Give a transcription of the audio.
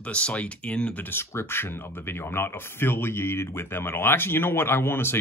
the site in the description of the video. I'm not affiliated with them at all. Actually, you know what? I want to say